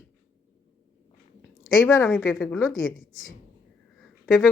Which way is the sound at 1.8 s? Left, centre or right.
Centre.